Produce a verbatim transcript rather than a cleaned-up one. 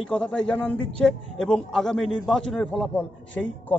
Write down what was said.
কথাটাই জানান দিচ্ছে এবং আগামী নির্বাচনের ফলাফল সেই কথা।